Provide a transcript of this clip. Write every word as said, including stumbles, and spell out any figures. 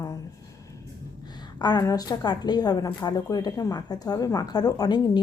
আর আনারসটা কাটলেই হবে না, ভালো করে এটাকে মাখাতে হবে। মাখারও অনেক।